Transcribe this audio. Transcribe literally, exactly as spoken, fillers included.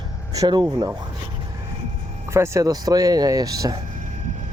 Przerównał. Kwestia dostrojenia jeszcze.